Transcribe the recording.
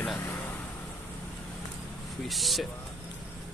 Wih, shit.